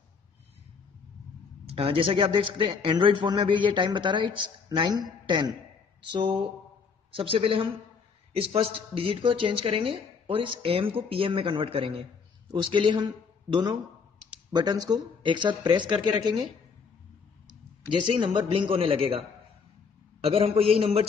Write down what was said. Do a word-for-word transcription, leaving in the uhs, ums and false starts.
जैसा कि आप देख सकते हैं एंड्रॉइड फोन में अभी ये टाइम बता रहा है it's nine ten. सो सबसे पहले हम इस फर्स्ट डिजिट को चेंज करेंगे और इस ए एम को पी एम में कन्वर्ट करेंगे। तो उसके लिए हम दोनों बटन्स को एक साथ प्रेस करके रखेंगे। जैसे ही नंबर ब्लिंक होने लगेगा, अगर हमको यही नंबर।